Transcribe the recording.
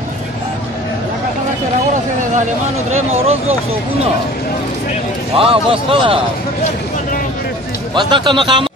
لکه څنګه چې راورسېدی، ظالمانو درېیمه ورځ وه او څوکونه. بس ښه ده، بس دغه مخامخ.